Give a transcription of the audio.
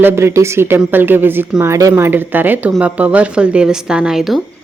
Celebrities ಈ ಟೆಂಪಲ್ಗೆ visit ಮಾಡೇ ಮಾಡಿರ್ತಾರೆ. ತುಂಬ ಪವರ್ಫುಲ್ ದೇವಸ್ಥಾನ ಇದು.